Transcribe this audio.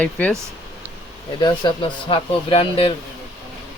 IPS. এটা হচ্ছে আপনার সাকো ব্র্যান্ডের।